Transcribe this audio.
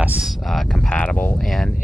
compatible, and